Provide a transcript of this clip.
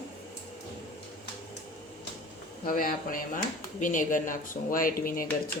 હવે આપણે એમાં વિનેગર નાખશું. વ્હાઈટ વિનેગર છે.